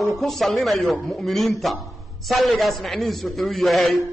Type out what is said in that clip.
Uu ku sallinayo mu'miniinta, salligaas macnihiisu wuxuu yahay.